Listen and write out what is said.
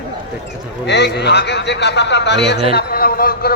দেখতে থাকুন বন্ধুরা। দেখেন।